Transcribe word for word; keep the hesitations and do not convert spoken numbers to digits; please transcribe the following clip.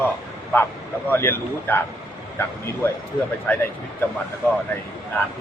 ปรับแล้วก็เรียนรู้จากจากตรงนี้ด้วย เพื่อไปใช้ในชีวิตประจำวันแล้วก็ในงานที่